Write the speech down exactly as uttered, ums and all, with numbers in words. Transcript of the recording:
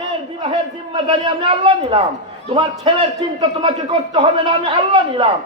বিবাহের জিম্মাদারি আমি আল্লাহ নিলাম, তোমার ছেলের চিন্তা তোমাকে করতে হবে না, আমি আল্লাহ নিলাম।